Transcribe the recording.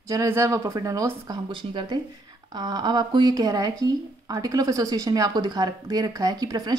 General reserve और profit and loss, इसका हम कुछ नहीं करते। अब आपको ये कह रहा है कि article of association में आपको दे रखा है कि प्रेफरेंस।